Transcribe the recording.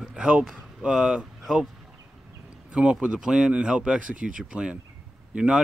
Help come up with a plan and help execute your plan. You're not